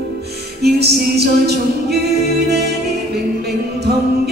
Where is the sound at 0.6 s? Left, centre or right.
Right.